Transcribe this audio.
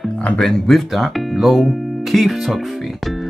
And then with that, low key photography.